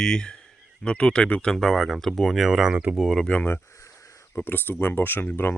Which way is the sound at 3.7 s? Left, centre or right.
Left.